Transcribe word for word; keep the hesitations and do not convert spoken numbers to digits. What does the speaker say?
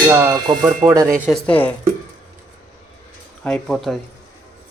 ఇక కొబ్బరి పౌడర్ వేసేస్తే అయిపోతుంది.